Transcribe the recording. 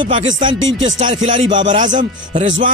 Pakistan team के star खिलाड़ी बाबर आजम, रिजवान।